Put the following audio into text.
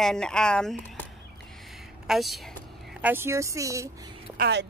And as you see,